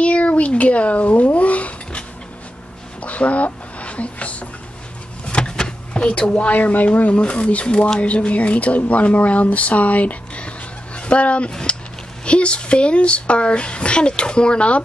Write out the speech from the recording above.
Here we go. Crap. I need to wire my room. Look at all these wires over here. I need to like run them around the side. But his fins are kind of torn up.